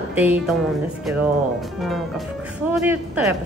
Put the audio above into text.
っていいと思うんですけど、なんか服装で言ったらやっぱ。